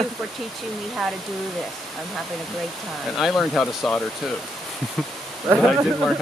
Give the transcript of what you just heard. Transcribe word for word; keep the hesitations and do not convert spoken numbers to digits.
You for teaching me how to do this. I'm having a great time. And I learned how to solder too. But I didn't learn.